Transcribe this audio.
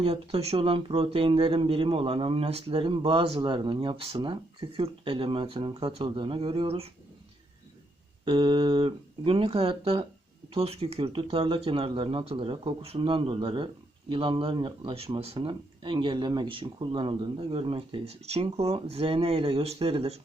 Yapı taşı olan proteinlerin birimi olan aminoasitlerin bazılarının yapısına kükürt elementinin katıldığını görüyoruz. Günlük hayatta toz kükürtü tarla kenarlarına atılarak kokusundan dolayı yılanların yaklaşmasını engellemek için kullanıldığını da görmekteyiz. Çinko Zn ile gösterilir.